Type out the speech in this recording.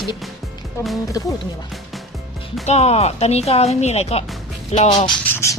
ชีวิต เป็นตัวผู้หรือตัวเมียวะ ก็ตอนนี้ก็ไม่มีอะไรก็ รอ